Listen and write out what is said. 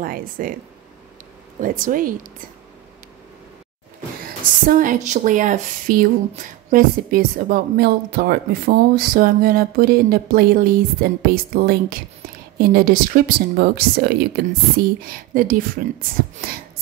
It. Let's wait. So actually I have few recipes about milk tart before, so I'm gonna put it in the playlist and paste the link in the description box so you can see the difference.